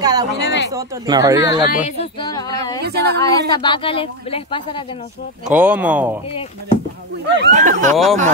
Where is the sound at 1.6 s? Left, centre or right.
Left.